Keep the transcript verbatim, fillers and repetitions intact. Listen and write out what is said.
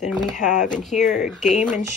Then we have in here game and